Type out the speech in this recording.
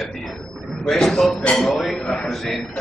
Questo per noi rappresenta.